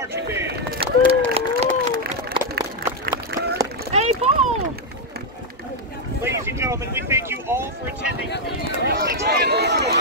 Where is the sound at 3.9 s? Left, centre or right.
Right.